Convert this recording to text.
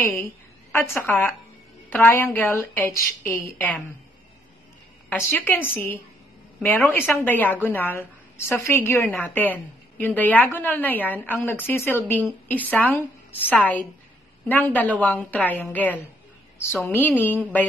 At saka triangle HAM. As you can see, merong isang diagonal sa figure natin. Yung diagonal na yan ang nagsisilbing isang side ng dalawang triangle. So meaning, by